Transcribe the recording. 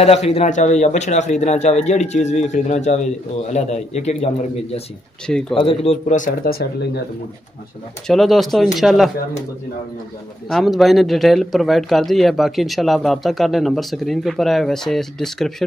अलहदा खरीदना चाहे या बछड़ा खरीदना चाहे, ਜਿਹੜੀ चीज़ भी खरीदना चाहे, तो अलहदा एक एक जानवर मिल जासी। ठीक हो। अगर कोई दोस्त पूरा सेट का सेट लेंगे तो माशाल्लाह। चलो दोस्तों, इंशाल्लाह प्यार मोहब्बत ਦੇ ਨਾਲ जानवर। अहमद भाई ने डिटेल प्रोवाइड कर दी है। बाकी इंशाल्लाह आप राब्ता कर लें, नंबर स्क्रीन के ऊपर है, वैसे डिस्क्रिप्शन।